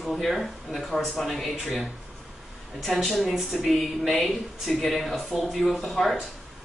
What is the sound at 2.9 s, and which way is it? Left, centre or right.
A man's voice, centre.